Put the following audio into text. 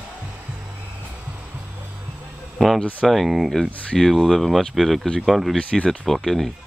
No, I'm just saying, you'll live much better because you can't really see that far, can you?